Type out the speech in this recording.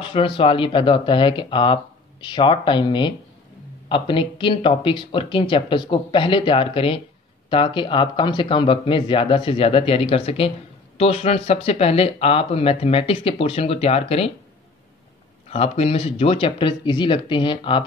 Student, सवाल ये पैदा होता है कि आप शॉर्ट टाइम में अपने किन टॉपिक्स और किन चैप्टर्स को पहले तैयार करें ताकि आप कम से कम वक्त में ज़्यादा से ज़्यादा तैयारी कर सकें। तो स्टूडेंट, सबसे पहले आप मैथमेटिक्स के पोर्शन को तैयार करें। आपको इनमें से जो चैप्टर्स इजी लगते हैं आप।